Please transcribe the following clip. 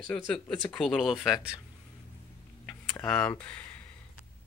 So it's a cool little effect.